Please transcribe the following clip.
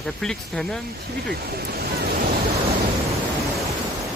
넷플릭스 되는 TV도 있고.